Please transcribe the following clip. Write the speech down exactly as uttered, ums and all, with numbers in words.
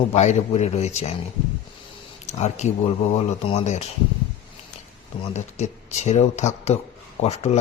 বাইরে পড়ে রয়েছি আমি। আর কি বলবো বলো তোমাদের, তোমাদেরকে ছেড়েও থাকতে কষ্ট।